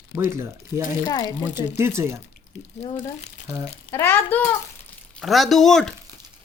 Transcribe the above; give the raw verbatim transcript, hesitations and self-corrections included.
बघितलं, हे आहे काय? मंचुरियन, तीच आहे. एवढं. हा. राधू. राधू, उठ.